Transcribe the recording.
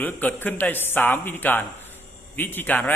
รือเกิดขึ้นได้ 3 วิธีการ วิธีการแรก